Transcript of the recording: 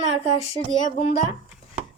Arkadaşlar diye bunda.